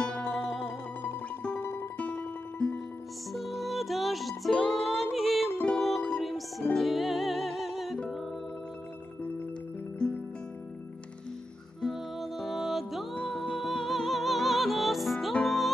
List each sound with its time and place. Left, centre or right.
0.0 s music: left
1.6 s music: left
2.0 s music: left
3.3 s music: centre
11.8 s music: centre